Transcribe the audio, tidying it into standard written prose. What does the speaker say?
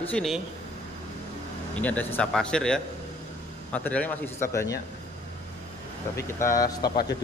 Di sini ini ada sisa pasir ya. Materialnya masih sisa banyak. Tapi kita stop aja.